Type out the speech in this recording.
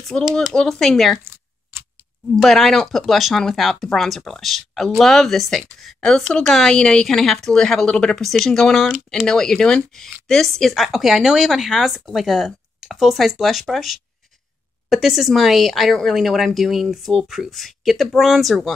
Little thing there. But I don't put blush on without the bronzer blush. I love this thing. Now, this little guy, you know, you kind of have to have a little bit of precision going on and know what you're doing. This is, okay, I know Avon has like a full-size blush brush, but this is my, I don't really know what I'm doing, foolproof. Get the bronzer one.